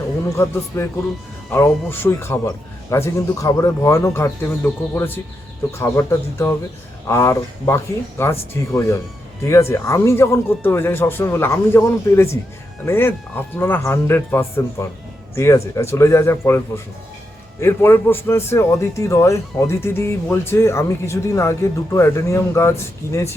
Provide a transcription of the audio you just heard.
অনুখাদ্য স্প্রে করুন, আর অবশ্যই খাবার। গাছে কিন্তু খাবারের ভয়ানক ঘাটতি আমি লক্ষ্য করেছি, তো খাবারটা দিতে হবে, আর বাকি গাছ ঠিক হয়ে যাবে, ঠিক আছে। আমি যখন করতে পেরেছি, আমি সবসময় বলি, আমি যখন পেরেছি মানে আপনারা 100% পারবেন, ঠিক আছে। আর চলে যাওয়া যাক পরের প্রশ্ন। এর পরের প্রশ্ন এসেছে অদিতি রয়। অদিতিদি বলছে, আমি কিছুদিন আগে দুটো অ্যাডেনিয়াম গাছ কিনেছি।